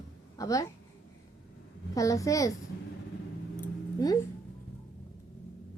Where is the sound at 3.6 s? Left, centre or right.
Centre.